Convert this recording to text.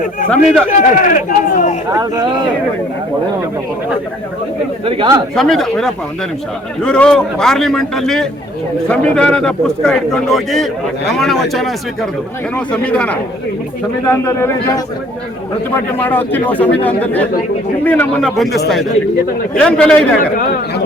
ಸಂವಿಧಾನ ವೀರಪ್ಪ, ಒಂದೇ ನಿಮಿಷ. ಇವರು ಪಾರ್ಲಿಮೆಂಟ್ ಅಲ್ಲಿ ಸಂವಿಧಾನದ ಪುಸ್ತಕ ಇಟ್ಕೊಂಡು ಹೋಗಿ ಪ್ರಮಾಣ ವಚನ ಸ್ವೀಕರಿದ್ರು. ಏನೋ ಸಂವಿಧಾನದಲ್ಲಿ ಏನಿದೆ? ಪ್ರತಿಭಟನೆ ಮಾಡೋ ಹಕ್ಕಿಲ್ವ ಸಂವಿಧಾನದಲ್ಲಿ? ಇಲ್ಲಿ ನಮ್ಮನ್ನ ಬಂಧಿಸ್ತಾ ಇದೆ. ಏನ್ ಬೆಲೆ ಇದೆ ಹಾಗಾದ್ರೆ?